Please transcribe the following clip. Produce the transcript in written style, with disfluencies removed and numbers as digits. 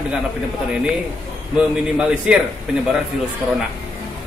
Dengan penyemprotan ini meminimalisir penyebaran virus corona.